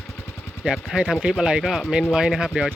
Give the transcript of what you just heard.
อยากให้ทำคลิปอะไรก็เม้นไว้นะครับ เดี๋ยว